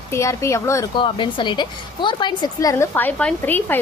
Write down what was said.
TRP எவ்வளோ இருக்கும் அப்படின்னு சொல்லிட்டு 4.6ல இருந்து 5.35.